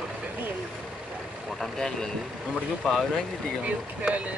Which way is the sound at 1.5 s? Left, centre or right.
Centre.